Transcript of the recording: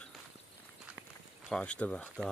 Xahiş də bax.